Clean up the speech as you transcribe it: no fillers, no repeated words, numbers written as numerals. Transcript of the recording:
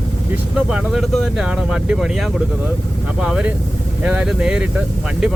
വിഷ്ണു പണിതെടുത്ത് തന്നെയാണ് വണ്ടി പണിയാൻ കൊടുക്കുന്നത്. അപ്പോൾ അവർ ഏതായാലും നേരിട്ട് വണ്ടി